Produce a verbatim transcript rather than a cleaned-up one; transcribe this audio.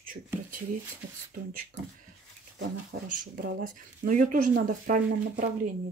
Чуть протереть ацетончиком, чтобы она хорошо бралась. Но ее тоже надо в правильном направлении.